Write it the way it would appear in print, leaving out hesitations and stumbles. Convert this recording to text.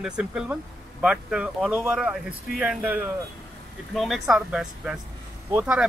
Simple one, but all over history and economics are best. Both are.